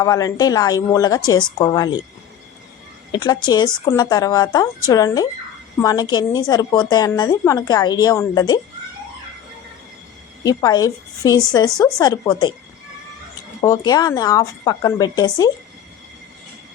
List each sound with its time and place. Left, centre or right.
0.0 s a woman's voice: centre
3.1 s a woman's voice: centre
10.4 s a woman's voice: centre
13.6 s a woman's voice: centre